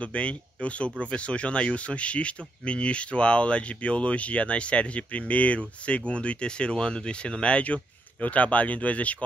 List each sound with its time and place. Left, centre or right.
0.0 s speech: left